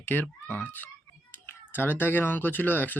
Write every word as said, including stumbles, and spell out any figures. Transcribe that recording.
একের পাঁচ। চারের দাগের অঙ্ক ছিল একশো।